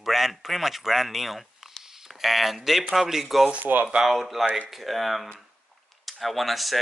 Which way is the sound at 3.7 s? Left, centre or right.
Right.